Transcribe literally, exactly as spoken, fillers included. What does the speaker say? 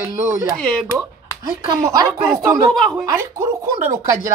Haleluya. Yego. Ariko amo- ariko Ababesto urukundo bubahwe. Ariko urukundo rukagira.